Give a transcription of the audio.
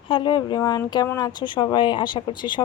Hello everyone, কেমন আছো সবাই? আশা করছি।